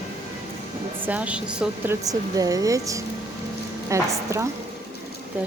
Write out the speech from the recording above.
Ця 639 екстра.